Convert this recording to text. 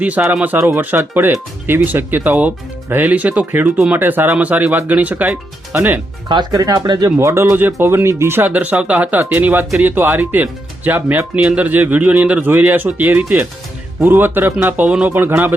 સારામાં સારો વરસાદ પડે તેવી શક્યતાઓ રહેલી છે. તો ખેડૂતો માટે સારામાં સારી વાત ગણી શકાય. અને ખાસ કરીને આપણે જે મોડલો જે પવનની દિશા દર્શાવતા હતા તેની વાત કરીએ તો આ રીતે જે આપ મેપની અંદર, જે વિડીયોની અંદર જોઈ રહ્યા છો તે રીતે પૂર્વ તરફના પવનો પણ ઘણા બધા.